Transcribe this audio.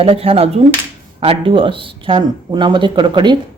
याला छान अजून 8 दिवस छान उन्हामध्ये कडकडीत.